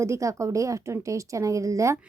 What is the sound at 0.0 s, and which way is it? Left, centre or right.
A woman's voice, right.